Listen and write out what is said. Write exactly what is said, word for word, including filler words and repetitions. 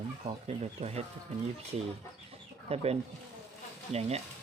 พอขึ้นเป็นตัว H จะเป็น ยี่สิบสี่ ถ้าเป็น อย่างเงี้ย